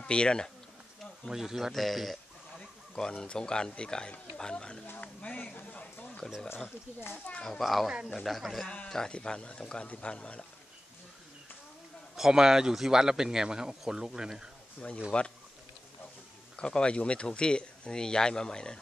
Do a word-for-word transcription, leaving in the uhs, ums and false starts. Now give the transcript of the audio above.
ปีแล้วนะ มาอยู่ที่วัด แต่ เป็นปี ก่อนสงกรานต์ปีกายผ่านมานะก็เลยว่าเอาเอาก็เอาอยากได้ก็เลยจ้าที่ผ่านมาสงกรานต์ที่ผ่านมาแล้ว พอมาอยู่ที่วัดแล้วเป็นไงบ้างครับขนลุกเลยเนี่ย มาอยู่วัดเขาก็ว่าอยู่ไม่ถูกที่นี่ย้ายมาใหม่นะ